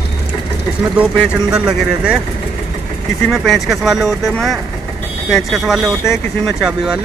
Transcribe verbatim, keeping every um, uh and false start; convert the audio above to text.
इसमें दो पेंच अंदर लगे रहते हैं, किसी में पेंचकस वाले होते हैं, मैं पेंचकस वाले होते हैं, किसी में चाबी वाले।